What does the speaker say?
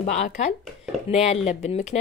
በአካል ነው ያለብን። ምክንያቱም።